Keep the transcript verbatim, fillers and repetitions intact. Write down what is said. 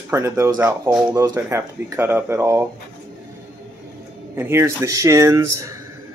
Printed those out whole. Those didn't have to be cut up at all. And here's the shins.